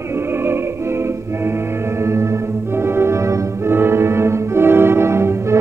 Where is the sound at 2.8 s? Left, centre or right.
Right.